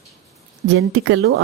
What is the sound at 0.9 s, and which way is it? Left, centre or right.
Speech, right.